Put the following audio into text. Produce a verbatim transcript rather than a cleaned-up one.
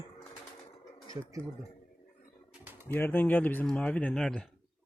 Çöpçü burada. Bir yerden geldi bizim mavi de nerede?